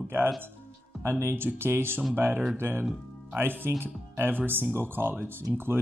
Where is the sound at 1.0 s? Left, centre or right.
Right.